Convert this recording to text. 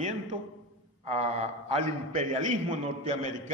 Al imperialismo norteamericano.